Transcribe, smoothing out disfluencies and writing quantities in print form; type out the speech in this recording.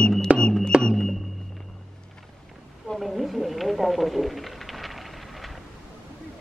正面22メーター50。